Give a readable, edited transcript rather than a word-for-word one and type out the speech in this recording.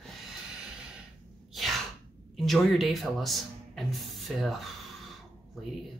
Yeah. Enjoy your day, fellas. And lady.